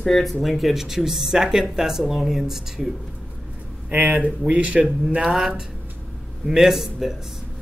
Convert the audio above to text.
Spirit's linkage to 2 Thessalonians 2. And we should not miss this.